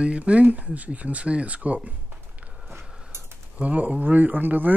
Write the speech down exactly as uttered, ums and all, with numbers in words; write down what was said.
Evening, as you can see, it's got a lot of root under there.